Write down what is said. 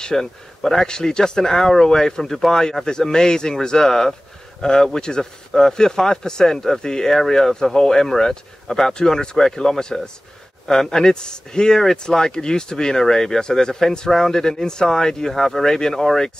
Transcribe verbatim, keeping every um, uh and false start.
But actually, just an hour away from Dubai, you have this amazing reserve, uh, which is a f- uh, five percent of the area of the whole emirate, about two hundred square kilometers. Um, and it's here, it's like it used to be in Arabia. So there's a fence around it, and inside you have Arabian oryx.